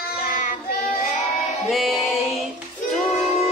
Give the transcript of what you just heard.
Day to.